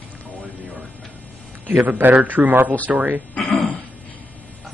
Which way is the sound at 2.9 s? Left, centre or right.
Right.